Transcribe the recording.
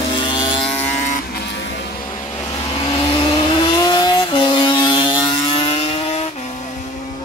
(no speech)